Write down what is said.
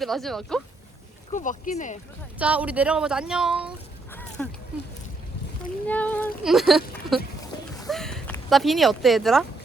마지막 거? 그거 맞긴 해. 자, 우리 내려가 보자. 안녕. 안녕. 나 비니 어때, 얘들아?